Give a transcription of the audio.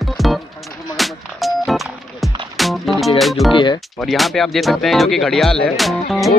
ये देखिए गाइस जो कि है, और यहाँ पे आप देख सकते हैं जो कि घड़ियाल है।